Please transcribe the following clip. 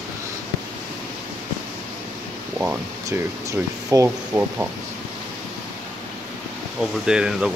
1, 2, 3, 4, 4 pumps. Over there another.